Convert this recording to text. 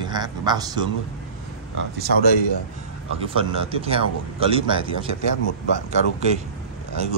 Hát bao sướng luôn. Đó, thì sau đây ở cái phần tiếp theo của clip này thì em sẽ test một đoạn karaoke. Đấy,